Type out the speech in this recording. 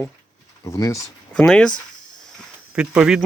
Вниз. Вниз. Відповідно.